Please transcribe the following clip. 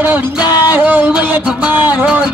Quiero brindar, hoy voy a tomar, hoy.